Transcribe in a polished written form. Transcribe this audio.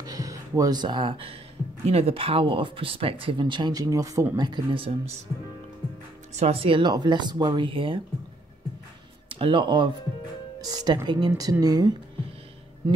Was, you know, the power of perspective and changing your thought mechanisms. So I see a lot of less worry here. A lot of stepping into new.